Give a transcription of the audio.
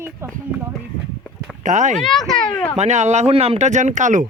পছন্দ হয়েছে। তাই? মানে আল্লাহর নামটা যেন কালো।